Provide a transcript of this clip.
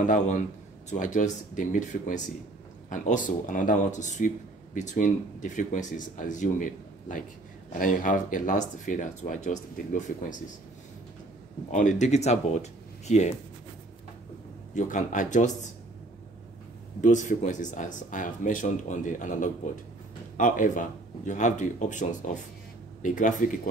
Another one to adjust the mid frequency, and also another one to sweep between the frequencies as you may like. And then you have a last fader to adjust the low frequencies. On the digital board here, you can adjust those frequencies as I have mentioned on the analog board. However, you have the options of a graphic.